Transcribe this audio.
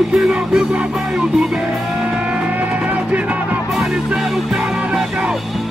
Que não viu o trabalho do meu. De nada vale ser um cara legal.